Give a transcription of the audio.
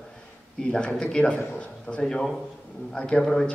Y la gente quiere hacer cosas. Entonces hay que aprovechar.